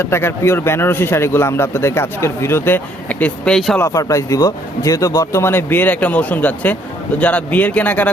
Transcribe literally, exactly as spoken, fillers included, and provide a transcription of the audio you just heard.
টাকার পিওর বেনারসি শাড়িগুলো আমরা আপনাদেরকে আজকের ভিডিওতে একটা special offer price দিব। যেহেতু বর্তমানে বিয়ের একটা মৌসুম যাচ্ছে, তো যারা বিয়ের কেনাকাটা।